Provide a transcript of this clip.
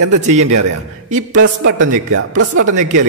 എന്താ ചെയ്യേണ്ടി അറിയാം? ഈ പ്ലസ് ബട്ടൺ ഞെക്കുക. Plus button ഞെക്കിയാൽ